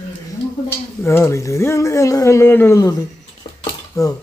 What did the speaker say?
ആ, മിഥുന് എന്നെ കണ്ടോളൂ. ആ.